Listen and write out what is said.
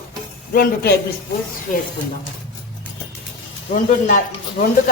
2 table spoons వేసుకుందాం. 2.